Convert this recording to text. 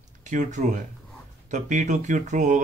Q true है, तो P2Q true होगा।